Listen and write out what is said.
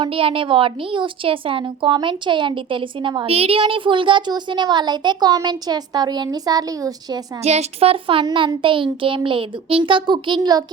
అనే వర్డ్ ని యూస్ చేశాను. కామెంట్ చేయండి తెలిసిన వాళ్ళు. వీడియోని ఫుల్ గా చూసిన వాళ్ళైతే కామెంట్ చేస్తారు ఎన్నిసార్లు యూస్ చేశాను. Just for fun అంతే, ఇంకేం లేదు. ఇంకా కుకింగ్ లోకి.